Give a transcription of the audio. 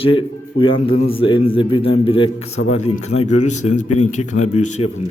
Uyandığınızda elinizde birdenbire sabahleyin kına görürseniz bilin ki kına büyüsü yapılmış.